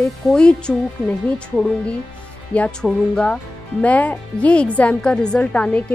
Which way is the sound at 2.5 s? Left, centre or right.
Centre.